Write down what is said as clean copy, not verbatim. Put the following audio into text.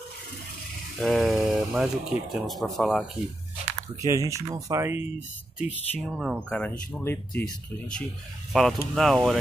Mas o que que temos pra falar aqui? Porque a gente não faz textinho não, cara. A gente não lê texto. A gente fala tudo na hora.